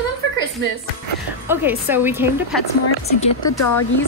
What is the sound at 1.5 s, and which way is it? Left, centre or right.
A woman's voice, centre.